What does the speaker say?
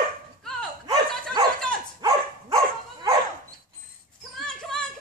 Go! Out, out, out, out, out! Go, go, go, go! Come on, come on,